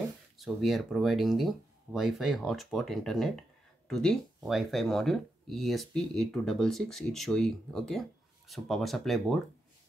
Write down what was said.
So we are providing the Wi-Fi hotspot internet to the Wi-Fi module ESP8266. It's showing. Okay, so power supply board.